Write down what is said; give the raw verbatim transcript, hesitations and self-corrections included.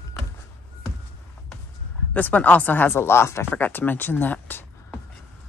This one also has a loft. I forgot to mention that.